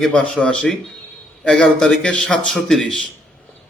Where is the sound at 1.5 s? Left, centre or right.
Centre.